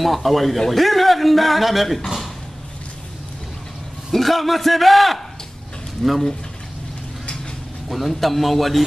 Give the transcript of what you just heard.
Ma. Awa yire, awa yire. I mɛxi n bɛ. Na mɛxi. N xa masen i bɛ. Naamu. Kɔnɔ n tan ma wali.